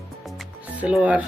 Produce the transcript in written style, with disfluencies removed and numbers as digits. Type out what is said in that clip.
Salwar.